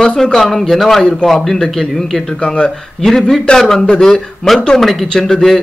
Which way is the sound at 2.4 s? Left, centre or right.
Left.